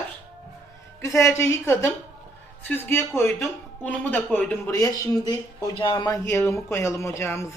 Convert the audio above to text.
Güzelce yıkadım. Süzgüye koydum. Unumu da koydum buraya. Şimdi ocağıma yağımı koyalım ocağımıza.